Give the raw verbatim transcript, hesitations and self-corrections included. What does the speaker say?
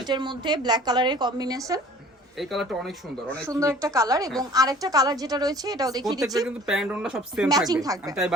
এর মধ্যে ব্ল্যাক কালারের কম্বিনেশন। এই কালারটা অনেক সুন্দর, অনেক সুন্দর একটা কালার। এবং আরেকটা কালার যেটা রয়েছে, এটাও দেখিয়ে দিচ্ছি। প্রত্যেকটা কিন্তু প্যান্ট ওড়না সব সেম থাকবে। Matching থাকবে। আমি তাই।